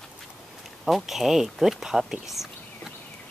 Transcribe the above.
Okay, good puppies.